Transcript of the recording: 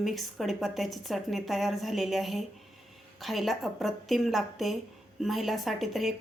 Mix कढीपत्त्याची चटणी तयार झालेली आहे. खायला अप्रतिम लागते. महिलासाठी तर हे.